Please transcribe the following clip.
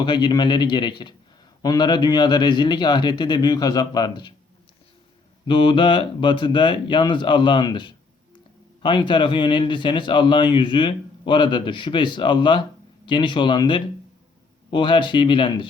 Girmeleri gerekir. Onlara dünyada rezillik, ahirette de büyük azap vardır. Doğuda, batıda yalnız Allah'ındır. Hangi tarafa yönelirseniz Allah'ın yüzü oradadır. Şüphesiz Allah geniş olandır. O her şeyi bilendir.